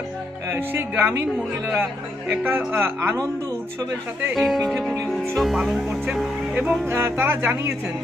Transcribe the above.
সেই গ্রামীণ মহিলারা একটা আনন্দ উৎসবের সাথে এই পিঠে পুলি উৎসব পালন করছেন এবং তারা জানিয়েছেন।